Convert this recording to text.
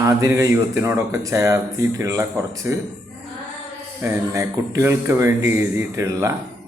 ആധുനിക യുഗത്തിനോടൊക്കെ ചേർത്തിയിട്ടുള്ള കുറച്ച് പിന്നെ കുട്ടികൾക്ക് വേണ്ടി എഴുതിയിട്ടുള്ള.